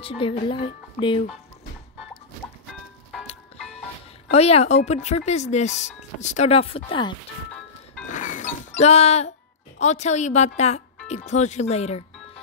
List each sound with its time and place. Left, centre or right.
0.0 s speech: left
4.3 s speech: left
8.1 s music: left
9.8 s speech: left